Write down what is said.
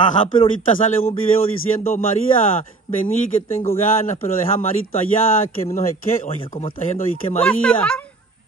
Ajá, pero ahorita sale un video diciendo, María, vení que tengo ganas, pero deja a Marito allá, que no sé qué. Oiga, ¿cómo está yendo? ¿Y qué María?